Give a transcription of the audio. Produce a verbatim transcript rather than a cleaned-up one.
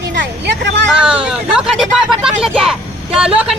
नाही लेकरं बाळ अं, लोकांनी पायपा टाकल्या त्या त्या लोकांनी.